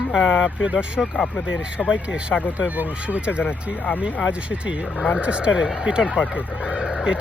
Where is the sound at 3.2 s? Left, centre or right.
Right.